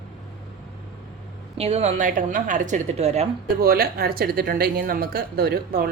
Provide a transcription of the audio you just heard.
ഇത് നന്നായിട്ടൊന്ന് അരച്ചെടുത്തിട്ട് വരാം. ഇതുപോലെ അരച്ചെടുത്തിട്ടുണ്ട്. ഇനി നമുക്ക് ഇതൊരു ബൗൾ.